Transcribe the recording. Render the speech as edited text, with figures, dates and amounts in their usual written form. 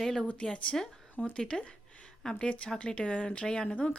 ட்ரேயில் ஊற்றியாச்சு. ஊற்றிட்டு அப்படியே சாக்லேட்டு ட்ரை ஆனதும்.